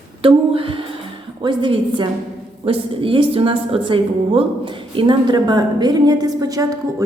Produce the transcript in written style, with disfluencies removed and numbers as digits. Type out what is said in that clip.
Тому ось дивіться, ось є у нас оцей вугол, і нам треба вирівняти спочатку.